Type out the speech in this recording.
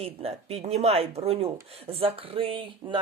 Рідна, піднімай броню, закрий.